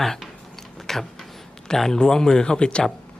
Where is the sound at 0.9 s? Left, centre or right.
Centre.